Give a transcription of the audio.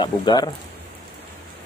Bugar.